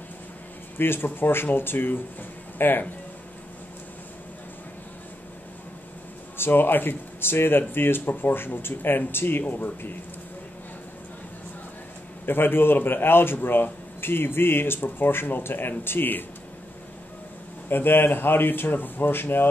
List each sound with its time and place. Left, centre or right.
0.7 s a man's voice: left
6.3 s a man's voice: left
9.4 s speech: left
12.3 s a man's voice: left
17.6 s a man's voice: left